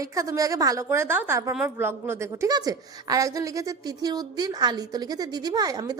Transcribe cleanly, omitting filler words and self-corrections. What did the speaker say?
পরীক্ষা তুমি আগে ভালো করে দাও, তারপর আমার ব্লগগুলো দেখো, ঠিক আছে? আর একজন লিখেছে তিথির উদ্দিন আলী, তো লিখেছে দিদি ভাই আমি।